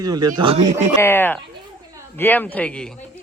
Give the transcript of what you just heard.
લેતો ગેમ થઈ ગઈ.